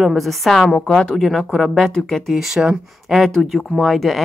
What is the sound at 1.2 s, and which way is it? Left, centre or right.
Speech, centre.